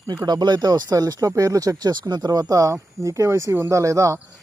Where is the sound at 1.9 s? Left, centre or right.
Right.